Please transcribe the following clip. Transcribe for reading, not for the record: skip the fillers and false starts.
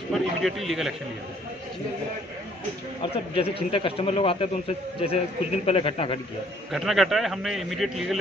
पर immediately legal action लिया जाए। और सर जैसे छिनतई कस्टमर लोग आते हैं तो उनसे जैसे कुछ दिन पहले घटना घट गया, घटना घटा है, हमने इमीडिएट लीगल।